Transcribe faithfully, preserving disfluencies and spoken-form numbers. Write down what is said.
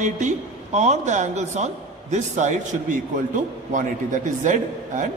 eighty, or the angles on this side should be equal to one eighty, that is Z and.